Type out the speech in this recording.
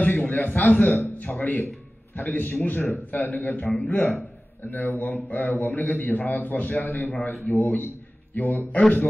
续用了3次巧克力，它这个西红柿在那个整个那我们那个地方做实验的那地方有20多。